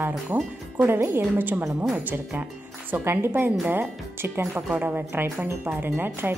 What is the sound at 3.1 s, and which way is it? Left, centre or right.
Speech, right.